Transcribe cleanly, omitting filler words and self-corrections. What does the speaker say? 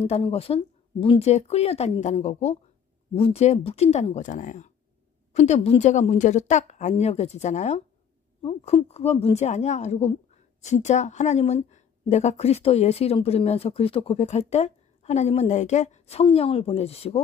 다는 것은 문제에 끌려다닌다는 거고 문제에 묶인다는 거잖아요. 근데 문제가 문제로 딱 안 여겨지잖아요. 어? 그럼 그건 문제 아니야. 그리고 진짜 하나님은 내가 그리스도 예수 이름 부르면서 그리스도 고백할 때 하나님은 내게 성령을 보내주시고.